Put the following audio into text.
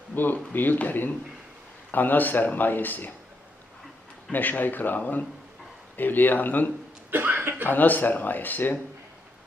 Bu büyüklerin ana sermayesi, Meşayih-i Kiram'ın, evliyanın ana sermayesi.